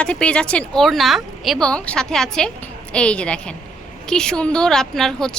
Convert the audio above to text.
সাথে পেয়ে যাচ্ছেন ওড়না এবং সাথে আছে এই যে দেখেন কি সুন্দর আপনার হচ্ছে।